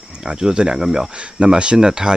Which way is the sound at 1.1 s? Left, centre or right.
Right.